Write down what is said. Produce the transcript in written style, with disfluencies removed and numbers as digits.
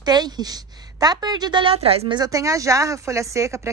Tá perdida ali atrás, mas eu tenho a jarra folha seca pra